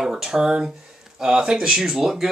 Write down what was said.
A return. I think the shoes look good.